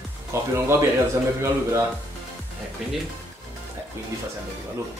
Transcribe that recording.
Copia o non copia, è arrivato sempre prima lui però. E quindi? Quindi fa sempre prima lui.